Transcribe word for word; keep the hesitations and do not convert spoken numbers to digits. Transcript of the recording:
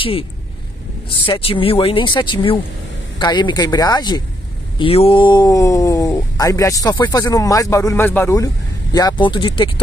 sete mil aí, nem sete mil quilômetros com a embreagem. E o... a embreagem só foi fazendo mais barulho, mais barulho, e a ponto de ter que